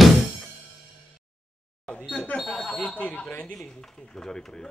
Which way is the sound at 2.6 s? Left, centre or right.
Centre.